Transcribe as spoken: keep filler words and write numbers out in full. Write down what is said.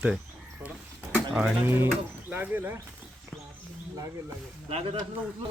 आणि लागेल हा? लागेल लागेल. लागत असलं तर उचलू.